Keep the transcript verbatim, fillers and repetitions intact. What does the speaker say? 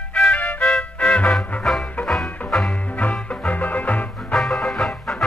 (no speech)